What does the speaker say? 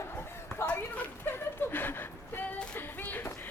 방 이름은 텔레토비. 텔레토비.